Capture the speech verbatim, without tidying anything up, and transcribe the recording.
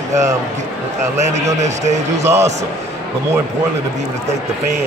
Um, get, uh, landing on that stage, it was awesome. But more importantly, to be able to thank the fans.